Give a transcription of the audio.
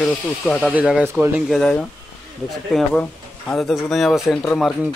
फिर उसको हटा दिया जाएगा, इसको वेल्डिंग किया जाएगा। देख सकते हैं यहाँ पर, हाँ तो देख सकते हैं यहाँ पर सेंटर मार्किंग।